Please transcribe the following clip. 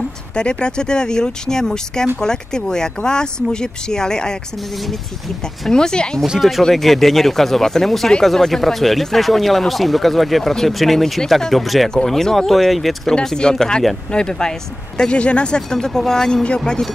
Tady pracujete ve výlučně mužském kolektivu. Jak vás muži přijali a jak se mezi nimi cítíte? Musí to člověk denně dokazovat. Nemusí dokazovat, že pracuje líp než oni, ale musí jim dokazovat, že pracuje přinejmenším tak dobře jako oni. No a to je věc, kterou musím dělat každý den. Takže žena se v tomto povolání může uplatnit.